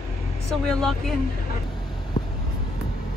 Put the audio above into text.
So we'll log in.